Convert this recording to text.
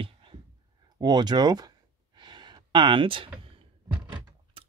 Wardrobe, and